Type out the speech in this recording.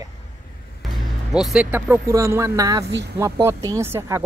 Você que tá procurando uma nave, uma potência, agora.